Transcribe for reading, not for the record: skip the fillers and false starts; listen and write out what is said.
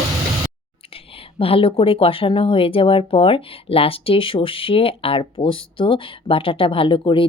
ভালো করে কষানো হয়ে যাওয়ার পর লাস্টে সর্ষে আর পোস্ত বাটাটা ভালো করে।